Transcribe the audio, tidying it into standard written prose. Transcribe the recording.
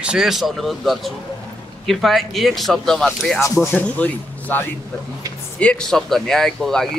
विशेष अनुरोध गर्छु, कृपया एक शब्द मात्रै आफ्नो छोरी शालिनप्रति एक शब्द न्यायको लागि।